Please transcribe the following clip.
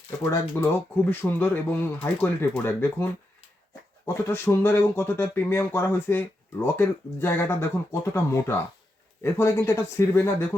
এই প্রোডাক্টগুলো খুবই সুন্দর এবং হাই কোয়ালিটির প্রোডাক্ট। দেখুন কতটা সুন্দর এবং কতটা প্রিমিয়াম করা হয়েছে। লকের জায়গাটা দেখুন কতটা মোটা, এর ফলে কিন্তু এটা ছিঁড়বে না। দেখুন।